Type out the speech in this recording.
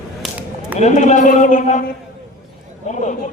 మీరు ఎందుకు మెలకువగా ఉన్నారు? తమ్ముడు?